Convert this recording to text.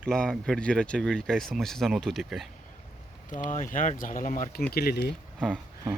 ला घडजिराच्या वेळी काही समस्या जाणवत होती काय? तर ह्या झाडाला मार्किंग केलेली आहे. हां हां.